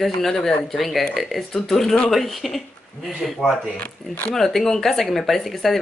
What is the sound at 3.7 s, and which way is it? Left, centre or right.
Speech, left.